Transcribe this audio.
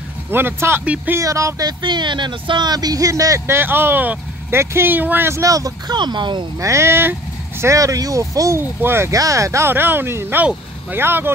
When the top be peeled off that fin and the sun be hitting that King Ranch leather, come on, man. Sheldon, you a fool, boy. God, dog, they don't even know. Now y'all go.